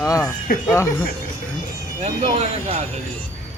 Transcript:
Oh. Alam ko lang sa akin.